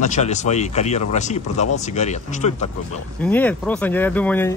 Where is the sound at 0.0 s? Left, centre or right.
Left.